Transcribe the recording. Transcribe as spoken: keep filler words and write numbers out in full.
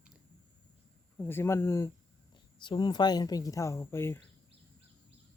เพิ่นก็สิมัน สุมไฟให้เป็นขี้เถ้าไป